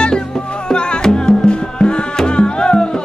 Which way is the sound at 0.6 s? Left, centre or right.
Left.